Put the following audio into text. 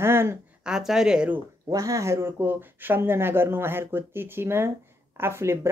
महान आचार्यहरू, उहाँहरूको सम्झना गर्नु, उहाँहरूको तिथिमा आफूले।